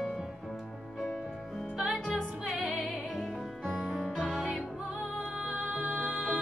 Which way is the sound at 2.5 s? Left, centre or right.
Right.